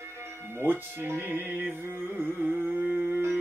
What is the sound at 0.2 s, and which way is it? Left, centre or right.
Music, right.